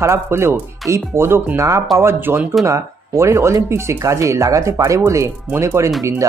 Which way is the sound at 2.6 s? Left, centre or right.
Right.